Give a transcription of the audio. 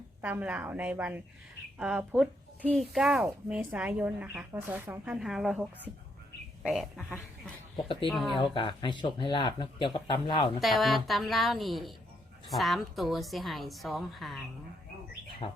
ตำลาวในวันพุธที่ 9 เมษายนนะคะ พศ 2568 นะคะ ปกติน้องแอลกะให้โชคให้ลาภนะเกี่ยวกับตำเล่าวนะแต่ว่า ครับเนาะ ตำเล่าวนี่ ครับ สามตัวสิให้สองหาง ครับ